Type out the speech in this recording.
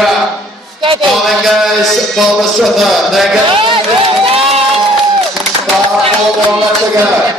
Steady. On goes Barbara Strother. There goes. 5, 4, 1 left to go.